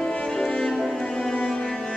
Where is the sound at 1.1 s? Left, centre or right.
Left.